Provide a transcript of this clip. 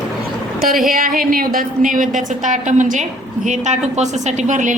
तर हे आहे नैवेद्याचं ताट, म्हणजे हे ताट उपवासासाठी भरलेलं.